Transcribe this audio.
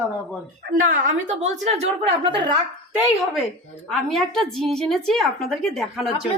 না, আমি তো বলছি না জোর করে আপনাদের রাখতেই হবে। আমি একটা জিনিস এনেছি আপনাদেরকে দেখানোর জন্য।